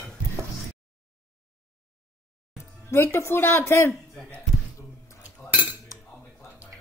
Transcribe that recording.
Rate the food out of 10.